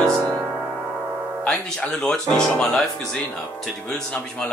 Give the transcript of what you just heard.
Wilson. Eigentlich alle Leute, die ich schon mal live gesehen habe. Teddy Wilson habe ich mal